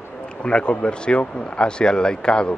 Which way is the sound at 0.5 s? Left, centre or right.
Left.